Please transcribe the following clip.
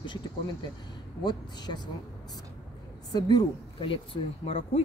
Пишите комменты. Вот сейчас вам соберу коллекцию маракуй.